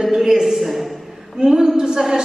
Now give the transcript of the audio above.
Natureza, muitos.